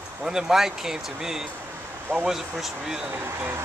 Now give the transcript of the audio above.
When the mic came to me, what was the first reason that you came?